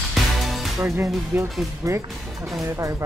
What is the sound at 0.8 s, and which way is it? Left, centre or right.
Speech, right.